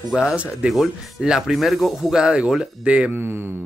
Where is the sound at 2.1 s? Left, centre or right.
Centre.